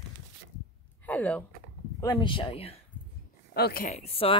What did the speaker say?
Hello, let me show you. Okay, so I